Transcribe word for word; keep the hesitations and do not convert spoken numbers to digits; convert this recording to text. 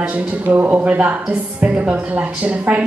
To go over that despicable collection of frightening.